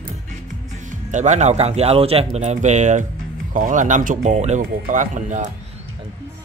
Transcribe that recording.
Đấy, bác nào cần thì alo cho em, bên em về khoảng là 50 bộ để phục vụ các bác mình.